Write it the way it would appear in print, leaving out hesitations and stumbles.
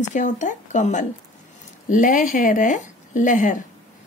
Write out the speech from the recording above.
क्या होता है? कमल। लहर लहर।